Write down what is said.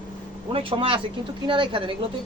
অনেক সময় আছে, কিন্তু কিনা রেখে দেন এগুলো তো।